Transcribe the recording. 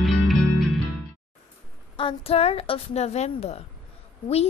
On 3rd of November, we